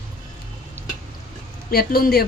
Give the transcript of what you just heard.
ఎట్లుంది?